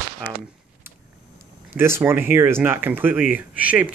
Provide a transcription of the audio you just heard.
This one here is not completely shaped.